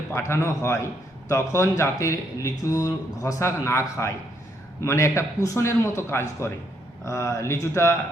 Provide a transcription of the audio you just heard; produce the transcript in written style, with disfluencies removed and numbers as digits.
পাঠানো হয় তখন যাতে লিচুর ঘষা না খায়, মানে একটা কুশনের মতো কাজ করে লিচুটা।